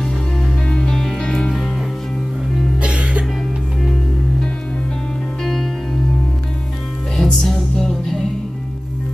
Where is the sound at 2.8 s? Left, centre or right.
Right.